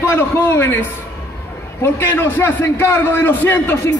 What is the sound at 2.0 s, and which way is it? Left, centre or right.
A man's voice, left.